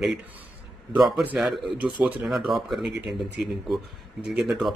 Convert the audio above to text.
Right. Droppers यार जो सोच रहे हैं ना ड्रॉप करने की टेंडेंसी जिनको, जिनके अंदर ड्रॉप।